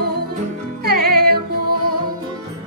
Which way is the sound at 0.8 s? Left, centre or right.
Right.